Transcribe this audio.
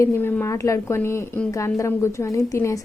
మేము మాట్లాడుకొని ఇంకా అందరం కూర్చొని తినేసాం.